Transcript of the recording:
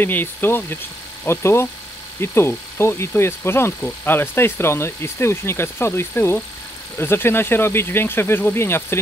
Miejscu, gdzie o tu i tu, tu i tu jest w porządku, ale z tej strony i z tyłu silnika, z przodu i z tyłu zaczyna się robić większe wyżłobienia w